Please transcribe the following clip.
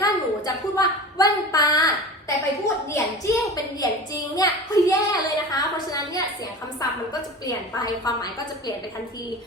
ถ้าหนูจะพูดว่าแว่นตา แต่ไปพูดเหยียนเจี้ยงเป็นเหยียนจริงเนี่ยก็แย่เลยนะคะ เพราะฉะนั้นเนี่ยเสียงคำศัพท์มันก็จะเปลี่ยนไปความหมายก็จะเปลี่ยนไปทันที